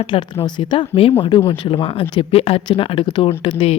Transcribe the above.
మాట్లాడుతున్నావు సీత, మేము అడుగు మనుషులమా అని చెప్పి అర్చన అడుగుతూ ఉంటుంది.